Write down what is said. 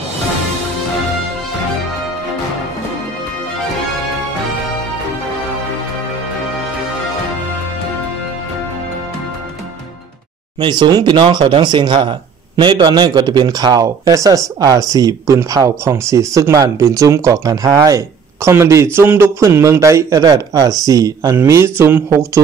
မႂ်ႇသုင်ပီႈၼွင်ႉၶဝ်တင်းသဵင်ႈၶႃႈ။ ၼႂ်းတွၼ်ႈၼႆႉၵေႃႈ တေပဵၼ်ၶၢဝ်ႇ SSRC ပိုၼ်ၽၢဝ်ႇၶွင်ႇသီႇသိုၵ်းမၢၼ်ႈ ပဵၼ်ၸုမ်းၵေႃႇၵၢၼ်ႁၢႆႉ။ ၶွမ်ႇမတီႇၸုမ်းလုၵ်ႉၽိုၼ်ႉမိူင်းတႆး SSRC ဢၼ်မီးၸုမ်းႁူၵ်းၸုမ်း